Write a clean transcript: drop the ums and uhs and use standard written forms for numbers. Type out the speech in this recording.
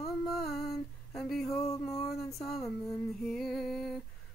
And behold, more than Solomon here.